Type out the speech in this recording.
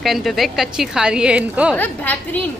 कहते थे कच्ची खा रही है इनको। अरे बेहतरीन।